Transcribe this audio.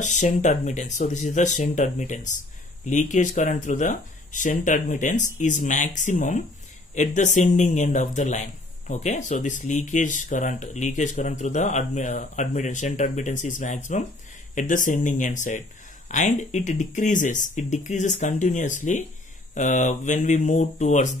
Shunt admittance. So this is the shunt admittance. Leakage current through the shunt admittance is maximum at the sending end of the line. Okay, so this leakage current through the admittance, shunt admittance is maximum at the sending end side, and it decreases continuously when we move towards.